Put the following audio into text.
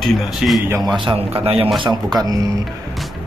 Koordinasi yang masang, karena yang masang bukan.